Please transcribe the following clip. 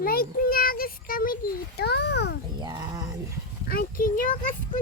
May tinagas kami dito. Ayan. Ang kinukas ko.